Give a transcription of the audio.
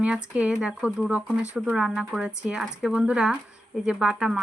আমি আজকে দেখো দু রকমের শুধু রান্না করেছি। আজকে বন্ধুরা এই যে বাটা।